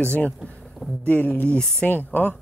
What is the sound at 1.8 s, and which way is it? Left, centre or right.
Speech, centre.